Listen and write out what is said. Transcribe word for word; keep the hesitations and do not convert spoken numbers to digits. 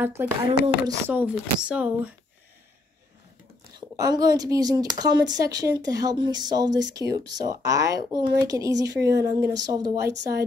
Like, I don't know how to solve it, so I'm going to be using the comment section to help me solve this cube. So I will make it easy for you, and I'm gonna solve the white side.